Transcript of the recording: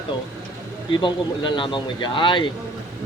To, ibang ko lang lamang mo diay.